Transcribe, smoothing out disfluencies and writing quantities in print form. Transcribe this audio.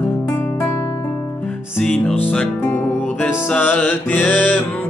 Si no sacudes al tiempo.